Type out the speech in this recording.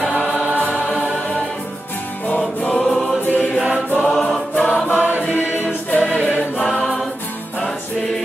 Og blodig er godt av meg.